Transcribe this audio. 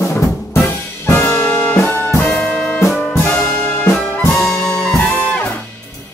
(no speech)